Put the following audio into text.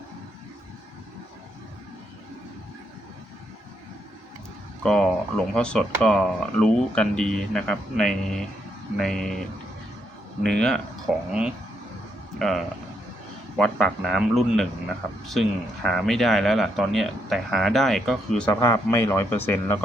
ก็หลวงพ่อสดก็รู้กันดีนะครับใน เนื้อของ วัดปากน้ำรุ่นหนึ่งนะครับ ซึ่งหาไม่ได้แล้วล่ะตอนนี้แต่หาได้ก็คือสภาพไม่100%แล้ว